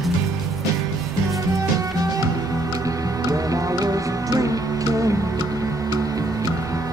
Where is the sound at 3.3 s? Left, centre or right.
Right.